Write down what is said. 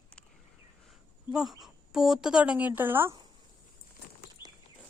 അപ്പോൾ പൂത്ത് തുടങ്ങിയിട്ടുള്ള.